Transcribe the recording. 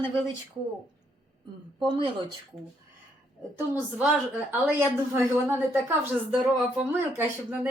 Невеличку помилочку. Тому але я думаю, вона не така вже здорова помилка, щоб на неї.